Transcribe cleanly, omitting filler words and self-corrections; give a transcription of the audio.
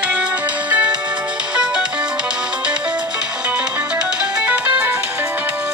(no speech)